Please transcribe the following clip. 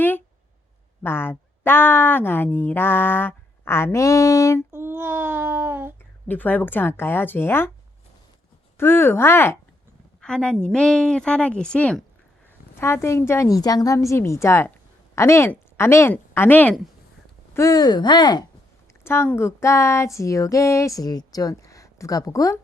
마땅하니라. 아멘. 우리 부활 복창할까요, 주혜야? 부활! 하나님의 살아계심. 사도행전 2장 32절. 아멘, 아멘, 아멘. 부활! 천국과 지옥의 실존. 누가복음.